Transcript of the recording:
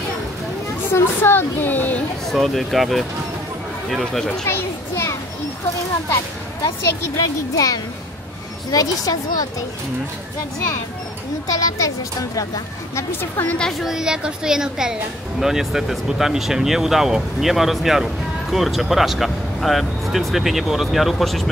Są sody. Sody, kawy i różne rzeczy. Tutaj jest dżem i powiem wam tak, patrzcie, jaki drogi dżem. 20 zł za dżem. Nutella też zresztą droga. Napiszcie w komentarzu, ile kosztuje Nutella. No niestety z butami się nie udało. Nie ma rozmiaru. Kurczę, porażka. W tym sklepie nie było rozmiaru. Poszliśmy